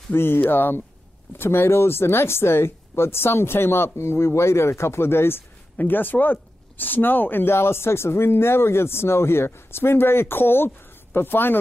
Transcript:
the tomatoes the next day, but some came up and we waited a couple of days. And guess what? Snow in Dallas, Texas. We never get snow here. It's been very cold, but finally.